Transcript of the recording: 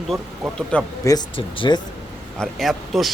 কতটা best dress, আর এত।